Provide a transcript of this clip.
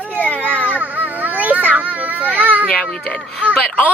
Police officer. Yeah, we did. But all